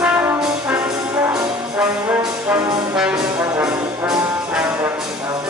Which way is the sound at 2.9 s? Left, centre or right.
Centre.